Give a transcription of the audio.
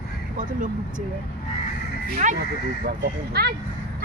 কত লোক ঢুকছে এবার। কখন?